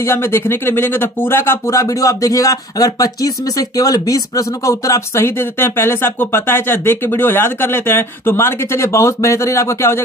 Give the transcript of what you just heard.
Exam में देखने के लिए मिलेंगे। तो पूरा का पूरा वीडियो आप देखिएगा। अगर 25 में से केवल 20 प्रश्नों का उत्तर आप सही दे देते हैं, पहले से आपको पता है, चाहे देख के वीडियो याद कर लेते हैं, तो मान के चलिए बहुत बेहतरीन आपका क्या हो जाएगा।